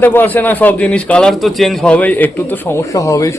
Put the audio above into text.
পারছে না সব জিনিস, কালার তো চেঞ্জ হবেই, একটু তো সমস্যা হবেই।